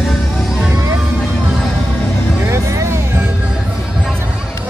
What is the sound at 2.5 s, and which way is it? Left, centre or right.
Music, right.